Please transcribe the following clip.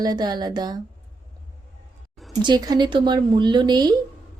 আলাদা আলাদা। যেখানে তোমার মূল্য নেই।